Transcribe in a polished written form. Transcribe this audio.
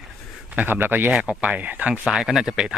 นะครับ แล้วก็แยกออกไปทางซ้ายก็น่าจะไป